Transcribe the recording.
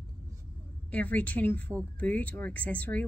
Every tuning fork boot or accessory